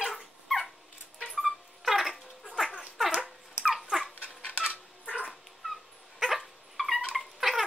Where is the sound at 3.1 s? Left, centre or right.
Centre.